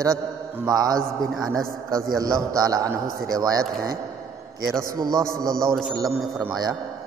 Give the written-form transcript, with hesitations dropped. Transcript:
हज़रत मुआज़ बिन अनस रज़ी अल्लाह ताला अन्हु से रिवायत है कि रसूलुल्लाह सल्लल्लाहु अलैहि वसल्लम ने फरमाया।